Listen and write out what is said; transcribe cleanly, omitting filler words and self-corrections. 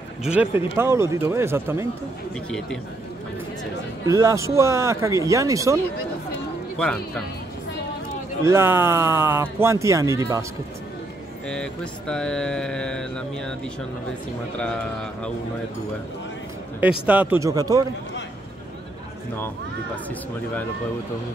Giuseppe Di Paolo di dov'è esattamente? Di Chieti, abruzzese. La sua carriera, gli anni sono? 40. Quanti anni di basket? Questa è la mia 19ª tra A1 e 2. È stato giocatore? No, di bassissimo livello, poi ho avuto un